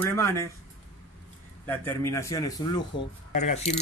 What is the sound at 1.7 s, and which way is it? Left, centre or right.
Speech, centre.